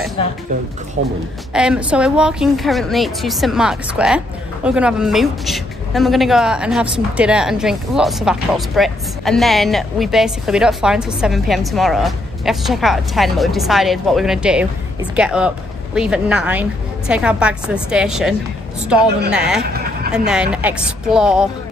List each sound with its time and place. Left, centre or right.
1.0 s a woman's voice: right
1.5 s a woman's voice: centre
19.3 s a woman's voice: centre